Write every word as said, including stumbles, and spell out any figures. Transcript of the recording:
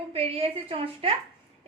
বেরিয়েছে চোঁচটা।